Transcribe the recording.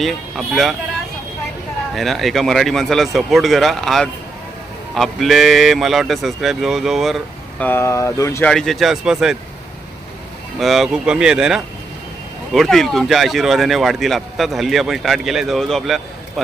आपल्या आहे ना, एका मराठी माणसाला सपोर्ट करा. आज आपले मला वाटतं सबस्क्राईब जवळजवळ 200-250च्या आसपास आहेत. खूप कमी आहेत, आहे ना? होतील, तुमच्या आशीर्वादाने वाढतील. आत्ताच हल्ली आपण स्टार्ट केलं आहे, जवळजवळ आपल्या.